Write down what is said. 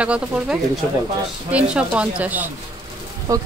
কত পড়বে? 350। 350। ওকে।